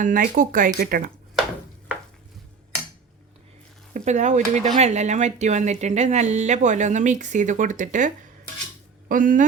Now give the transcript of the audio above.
നന്നായി കുക്കായി കിട്ടണം. ഇപ്പോൾ ഇതാ ഒരുവിധം വെള്ളമെല്ലാം വറ്റി വന്നിട്ടുണ്ട്. നല്ല പോലെ ഒന്ന് മിക്സ് ചെയ്ത് കൊടുത്തിട്ട് ഒന്ന്